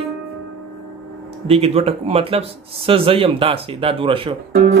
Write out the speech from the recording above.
دې کې دوه ټکو مطلب څه زه یم داسې دا دوره شو.